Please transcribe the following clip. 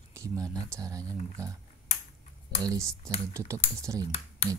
Gimana caranya membuka Listerine, tutup Listerine? Nih.